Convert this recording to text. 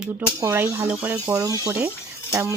দুটো কড়াই ভালো করে গরম করে তার মধ্যে।